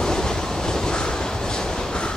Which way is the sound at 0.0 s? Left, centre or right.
Centre.